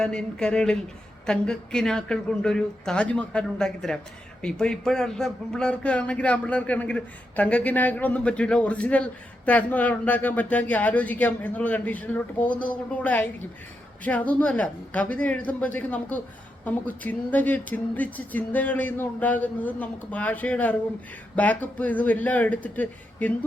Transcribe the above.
N കരളിൽ തങ്കക്കിനാക്കൾ കൊണ്ടൊരു താജ്മഹൽ ഉണ്ടാക്കിത്തരാം. ഇപ്പോഴത്തെ പിള്ളേർക്കാണെങ്കിലും ആൺപിള്ളേർക്കാണെങ്കിലും തങ്കക്കിനാക്കളൊന്നും പറ്റില്ല, ഒറിജിനൽ താജ്മഹൽ ഉണ്ടാക്കാൻ പറ്റാമെങ്കിൽ ആലോചിക്കാം എന്നുള്ള കണ്ടീഷനിലോട്ട് പോകുന്നത് കൊണ്ടുകൂടെ ആയിരിക്കും. പക്ഷേ അതൊന്നുമല്ല, കവിത എഴുതുമ്പോഴത്തേക്ക് നമുക്ക് ചിന്തിച്ച് ചിന്തകളിൽ നിന്നുണ്ടാകുന്നത് നമുക്ക് ഭാഷയുടെ അറിവും ബാക്കപ്പ് ഇതും എല്ലാം എടുത്തിട്ട് എന്തു.